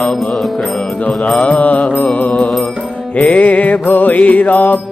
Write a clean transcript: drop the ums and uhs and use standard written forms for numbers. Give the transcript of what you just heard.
ক্রোধদাহ। হে Bhairab.